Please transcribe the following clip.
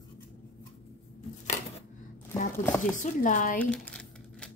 Napod si sudlay.